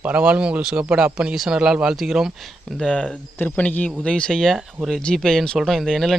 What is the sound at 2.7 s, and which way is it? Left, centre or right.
Speech, left.